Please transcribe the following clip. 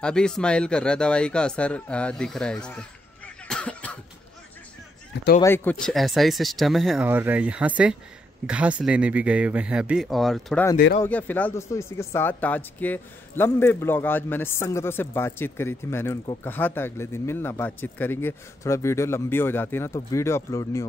अभी स्माइल कर रहा है, दवाई का असर दिख रहा है इस पर। तो भाई कुछ ऐसा ही सिस्टम है। और यहाँ से घास लेने भी गए हुए हैं अभी, और थोड़ा अंधेरा हो गया फिलहाल दोस्तों। इसी के साथ आज के लंबे ब्लॉग, आज मैंने संगतों से बातचीत करी थी, मैंने उनको कहा था अगले दिन मिलना, बातचीत करेंगे। थोड़ा वीडियो लंबी हो जाती है ना तो वीडियो अपलोड नहीं हो।